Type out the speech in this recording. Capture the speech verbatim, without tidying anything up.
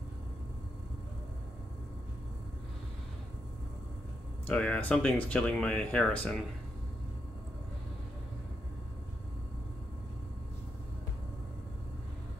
Oh yeah, something's killing my Harrison.